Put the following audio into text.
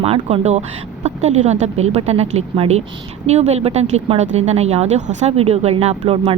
ಮಾಡಿಕೊಂಡು ಪಕ್ಕದಲ್ಲಿರುವಂಥ ಬೆಲ್ ಬಟನ್ನ ಕ್ಲಿಕ್ ಮಾಡಿ. ನೀವು bell button click ಮಾಡೋದ್ರಿಂದ ನಾನು ಯಾವುದೇ ಹೊಸ ವೀಡಿಯೋಗಳನ್ನ ಅಪ್ಲೋಡ್.